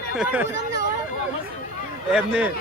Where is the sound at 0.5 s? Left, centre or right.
Left.